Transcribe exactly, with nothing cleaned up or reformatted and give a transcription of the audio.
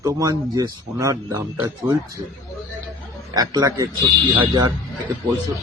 বর্তমান যে সোনার দামটা চলছে এক লাখ একষট্টি হাজার থেকে পঁয়ষট্টি।